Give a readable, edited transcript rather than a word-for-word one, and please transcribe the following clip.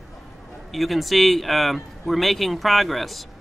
You can see we're making progress.